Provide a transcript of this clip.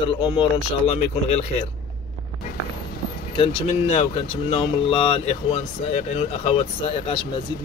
الأمور وان شاء الله ما يكون غير الخير. كنتمناو من الله الاخوان السائقين والأخوات السائقات مزيد.